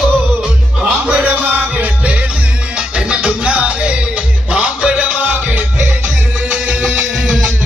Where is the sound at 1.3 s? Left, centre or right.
Right.